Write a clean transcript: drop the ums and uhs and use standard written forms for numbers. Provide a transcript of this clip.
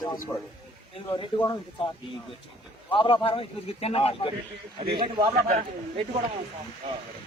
ఇదిగో రెడ్డిగూడెం ఇది సార్. ఓబలాపురం ఇది చిన్న ఓబలాపురం రెడ్డిగూడెం సార్.